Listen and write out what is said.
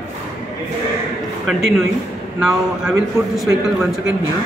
Continuing, now I will put this vehicle once again here.